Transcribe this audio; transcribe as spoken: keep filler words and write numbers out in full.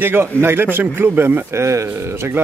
Jego najlepszym klubem e, żeglarstwa.